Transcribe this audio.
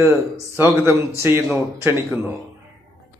സ്വാഗതം ചെയ്യുന്നു, ക്ഷണിക്കുന്നു.